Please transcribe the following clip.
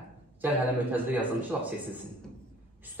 Gəl hələ mötərizədə yazım ki, lap seçilsin. Üstə.